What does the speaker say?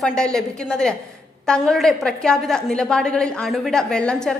Fund ലഭിക്കുന്നതിന് തങ്ങളുടെ പ്രഖ്യാപിത നിലപാടുകളിൽ അണുവിട വെള്ളം.